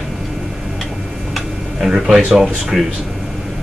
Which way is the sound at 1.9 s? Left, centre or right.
Centre.